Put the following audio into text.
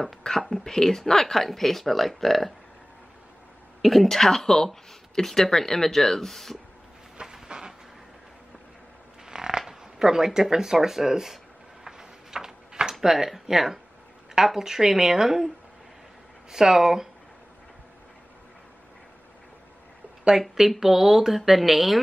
Cut and paste, not cut and paste, but like you can tell it's different images from like different sources. But yeah, Appletree Man. So like they bold the name.